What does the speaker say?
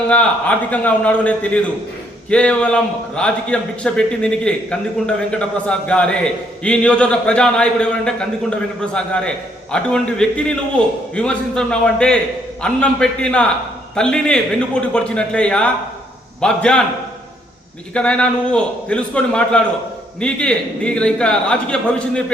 ఆర్థికంగా ఉన్నాడో లేదో తెలియదు. కేవలం రాజకీయం భిక్ష పెట్టింది దీనికి కందికుంట వెంకట ప్రసాద్ గారే. ఈ నియోజకవర్గ ప్రజానాయకుడు ఎవరంటే కందికుంట వెంకటప్రసాద్ గారే. అటువంటి వ్యక్తిని నువ్వు విమర్శిస్తున్నావు అంటే అన్నం పెట్టిన తల్లిని వెన్నుపోటు పొడిచినట్లేయా బాబ్జాన్. ఇకనైనా నువ్వు తెలుసుకొని మాట్లాడు. నీకు ఇంకా రాజకీయ భవిష్యత్తు.